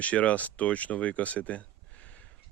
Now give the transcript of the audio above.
Ще раз точно викосити.